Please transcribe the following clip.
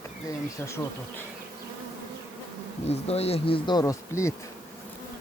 Дивимося, що тут. Гніздо є гніздо, розпліт.